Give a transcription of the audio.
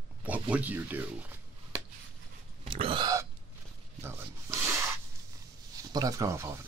What would you do? Nothing. But I've gone off on